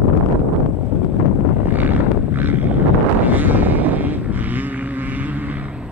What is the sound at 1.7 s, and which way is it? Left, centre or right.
Vehicle, right.